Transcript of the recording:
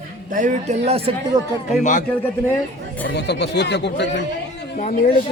ದಯವಿಟ್ಟು ಎಲ್ಲ ಶಕ್ತಿಗೂ ಕೈ ಮುಗಿದು ಕೇಳ್ಕೊತೀನಿ. ಅವ್ರಿಗೊಂದು ಸ್ವಲ್ಪ ಸೂಚನೆ ಕೊಡ್ಬೇಕು. ನಾನು ಹೇಳಿದ.